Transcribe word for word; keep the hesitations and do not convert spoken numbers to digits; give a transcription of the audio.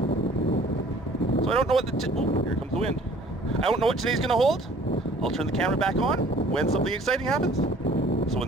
So I don't know what the... T- oh, here comes the wind. I don't know what today's gonna hold. I'll turn the camera back on when something exciting happens. So.